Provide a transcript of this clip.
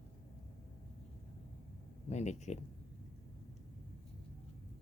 ไม่ได้ขึ้น